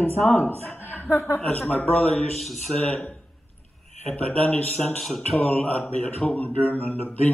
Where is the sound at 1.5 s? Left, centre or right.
Left.